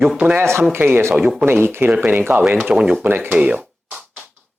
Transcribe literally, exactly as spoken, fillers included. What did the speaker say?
육분의 삼 케이에서 육분의 이 케이를 빼니까 왼쪽은 육분의 케이요.